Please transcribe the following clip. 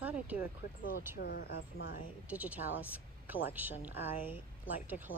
Thought I'd do a quick little tour of my Digitalis collection. I like to collect.